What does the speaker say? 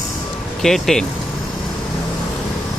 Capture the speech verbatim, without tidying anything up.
கேட்டேன்.